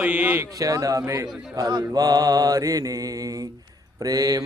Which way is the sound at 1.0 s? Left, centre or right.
Right.